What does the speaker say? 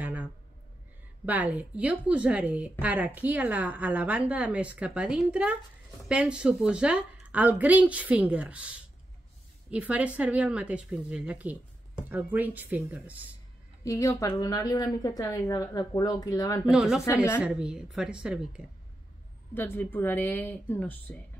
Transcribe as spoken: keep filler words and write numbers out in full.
Vale, jo posaré ara aquí a la, a la banda més cap a dintre, penso posar el Grinch Fingers. I faré servir el mateix pinzell aquí, el Grinch Fingers. I jo, per donar-li una miqueta més de, de color aquí al davant, perquè No, no faré s'assemblen, servir, faré servir aquest. Doncs li posaré, no sé.